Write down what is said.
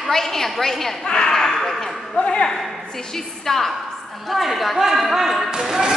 Right hand, right hand, right hand, right hand. Over here. See, she stops unless her dog turns towards her.